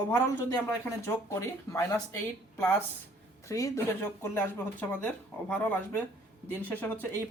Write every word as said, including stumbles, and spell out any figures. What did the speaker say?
Overall যদি আমরা এখানে যোগ করি, minus eight plus three, দুটো যোগ করলে আসবে হচ্ছে আমাদের ওভারঅল আসবে দিন শেষে হচ্ছে এই।